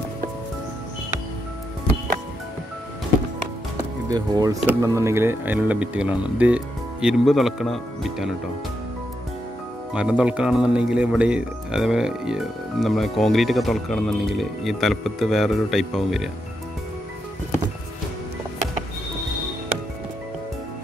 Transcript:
ഇത് ഹോൾസ് ഉണ്ടെന്നുണ്ടെങ്കിൽ അതിനുള്ള ബിറ്റുകളാണ്. ഇത് ഇരുമ്പ് തുളക്കണ ബിറ്റാണ് കേട്ടോ. മരം തുളക്കണമെന്നുണ്ടെങ്കിൽ ഇവിടെ അതേപോലെ നമ്മളെ കോൺക്രീറ്റ് ഒക്കെ തുളക്കുകയാണെന്നുണ്ടെങ്കിൽ ഈ തലപ്പത്ത് വേറൊരു ടൈപ്പാവും വരിക.